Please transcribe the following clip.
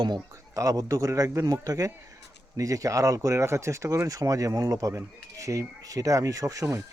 মুখ তালাবদ্ধ করে রাখবেন, মুখটাকে নিজেকে আড়াল করে রাখার চেষ্টা করবেন, সমাজে মূল্য পাবেন। সেটা আমি সবসময়।